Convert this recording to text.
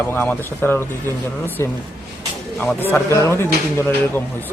এবং আমাদের সাথে আরও দুই তিনজনেরও সেম, আমাদের সার্কেলের মধ্যে দুই তিনজনের এরকম হয়েছে।